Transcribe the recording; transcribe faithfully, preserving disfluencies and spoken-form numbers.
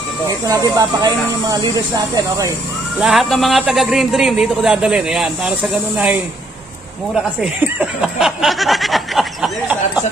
Dito natin papakainin yung mga leaders natin. Okay. Lahat ng mga taga Green Dream, dito ko dadalhin. Ayan, para sa ganun ay mura kasi. Hindi, sa, sa